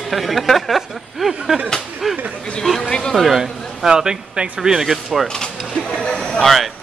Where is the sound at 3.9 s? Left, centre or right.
Centre.